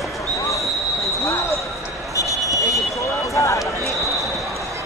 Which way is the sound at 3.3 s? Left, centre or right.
Left.